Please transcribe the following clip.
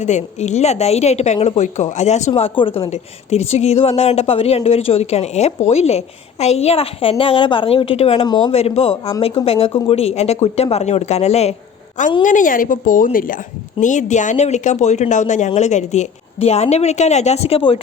ഇല്ല, ധൈര്യമായിട്ട് പെങ്ങൾ പോയിക്കോ, അജാസും വാക്ക് കൊടുക്കുന്നുണ്ട്. തിരിച്ച് ഗീതു വന്നാൽ കണ്ടപ്പോൾ അവർ രണ്ടുപേരും ചോദിക്കുകയാണ്, പോയില്ലേ? അയ്യടാ, എന്നെ അങ്ങനെ പറഞ്ഞു വിട്ടിട്ട് വേണം മോൻ വരുമ്പോൾ അമ്മയ്ക്കും പെങ്ങൾക്കും കൂടി എന്റെ കുറ്റം പറഞ്ഞു കൊടുക്കാനല്ലേ. അങ്ങനെ ഞാനിപ്പോൾ പോകുന്നില്ല. നീ ധ്യാനെ വിളിക്കാൻ പോയിട്ടുണ്ടാവുന്ന ഞങ്ങൾ കരുതിയേ. ധ്യാനെ വിളിക്കാൻ അജാസിക്ക പോയിട്ട്.